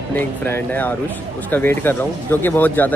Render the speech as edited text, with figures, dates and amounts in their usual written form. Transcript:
अपने एक फ्रेंड है आरुष, उसका वेट कर रहा हूँ, जो कि बहुत ज़्यादा।